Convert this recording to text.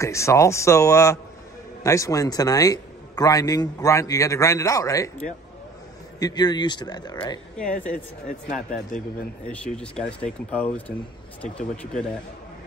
Okay, Saul, so nice win tonight. Grinding, grind. You got to grind it out, right? Yep. You're used to that, though, right? Yeah, it's not that big of an issue. Just got to stay composed and stick to what you're good at.